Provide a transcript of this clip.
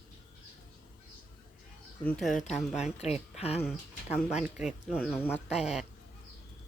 คุณเธอทำบานเกล็ดพังทำบานเกล็ดหล่นลงมาแตก